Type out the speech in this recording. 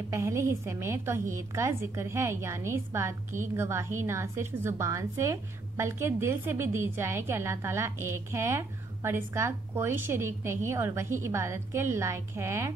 पहले हिस्से में तौहीद का जिक्र है, यानी इस बात की गवाही ना सिर्फ ज़ुबान से बल्कि दिल से भी दी जाए कि अल्लाह ताला एक है और इसका कोई शरीक नहीं और वही इबादत के लायक है।